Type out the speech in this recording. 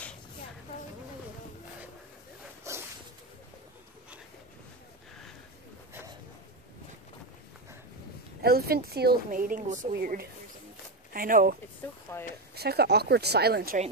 Elephant seals mating look weird. I know. It's so quiet. It's like an awkward silence right now.